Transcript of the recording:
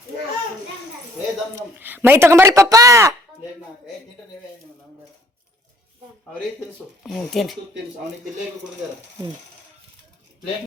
ಏ ದಮ್ ದಮ್. ಮೈ ತಗೊಂಬರ್ರಿ ಪಪ್ಪ. ಪ್ಲೇಟ್ ನಾಲ್ಕು. ಏ ತಿನ್ರಿ ನೀವೇ, ನಮ್ಗೆ ಅವ್ರಿಗೆ ತಿನ್ಸು. ಹ್ಞೂ, ತಿನ್ರಿ. ತಿನ್ಸು ಅವನಿಗೆ, ತಿನ್ಲಿಕ್ಕೆ ಕೊಡ್ತಾರ. ಪ್ಲೇಟ್.